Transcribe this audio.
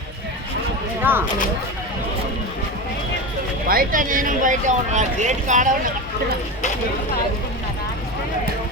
బయట నేను బయట ఉన్నా, గేట్ కాడ ఉన్నా.